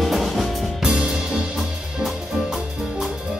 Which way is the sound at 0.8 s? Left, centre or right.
Centre.